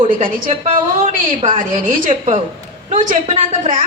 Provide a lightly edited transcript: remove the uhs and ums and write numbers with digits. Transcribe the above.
కొడుకని చెప్పావు, నీ భార్యని చెప్పావు. నువ్వు చెప్పినంత ప్రేమ.